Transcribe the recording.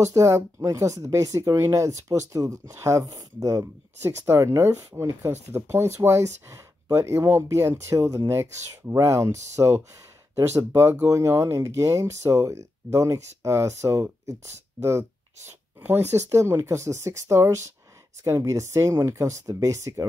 Supposed to have, when it comes to the basic arena, it's supposed to have the 6-star nerf when it comes to the points wise, but it won't be until the next round. So there's a bug going on in the game, so so it's the point system when it comes to 6 stars, it's going to be the same when it comes to the basic.